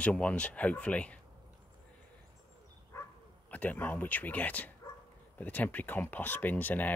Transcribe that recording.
Ones, hopefully. I don't mind which we get, but the temporary compost bins are now